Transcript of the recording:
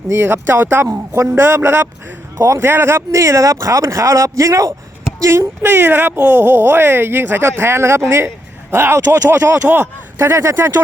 นี่ครับเจ้าตั้มคนเดิมแล้วครับ ของแท้แล้วครับนี่แหละครับขาวเป็นขาวแล้วครับยิงแล้วยิงนี่แหละครับโอ้โหยิงใส่เจ้าแทนแล้วครับตรงนี้เอาโชว์โชว์โชว์โชว์แทนแทนแทนแทนโชว์